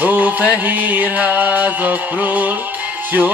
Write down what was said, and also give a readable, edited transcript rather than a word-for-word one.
Hófehér házakról.